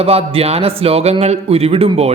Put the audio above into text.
അഥവാ ധ്യാന ശ്ലോകങ്ങൾ ഉരുവിടുമ്പോൾ.